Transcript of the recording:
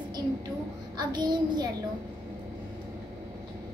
Into again yellow.